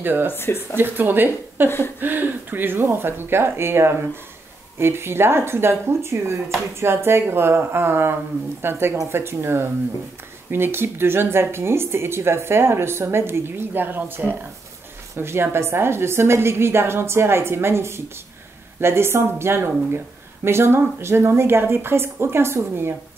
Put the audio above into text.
D'y retourner tous les jours, enfin en tout cas. Et puis là, tout d'un coup, tu intègres en fait une équipe de jeunes alpinistes et tu vas faire le sommet de l'aiguille d'Argentière. Donc je lis un passage. Le sommet de l'aiguille d'Argentière a été magnifique. La descente bien longue. Mais je n'en ai gardé presque aucun souvenir.